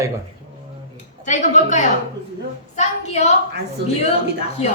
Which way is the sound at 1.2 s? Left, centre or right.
Left.